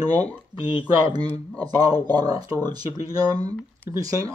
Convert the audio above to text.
You won't be grabbing a bottle of water afterwards. You'll be saying,